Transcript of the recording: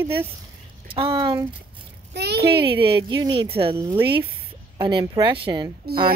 This, Katydid, you need to leave an impression on